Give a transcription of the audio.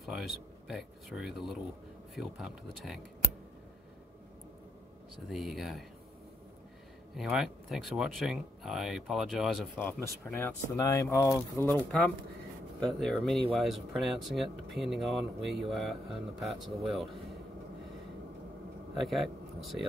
Flows back through the little fuel pump to the tank. So there you go. Anyway, thanks for watching. I apologise if I've mispronounced the name of the little pump, but there are many ways of pronouncing it depending on where you are in the parts of the world. Okay, I'll see you.